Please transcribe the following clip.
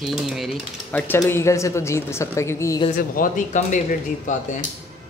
थी नहीं मेरी, बट चलो ईगल से तो जीत सकता है क्योंकि ईगल से बहुत ही कम बेब्लेड जीत पाते हैं।